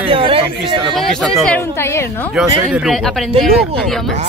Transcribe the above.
Conquista, lo conquista todo. Puede ser un taller, ¿no? Yo soy de Lugo. Aprender idiomas.